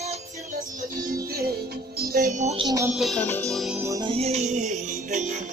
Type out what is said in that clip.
Ebukinga mpeka na bolingo na ye.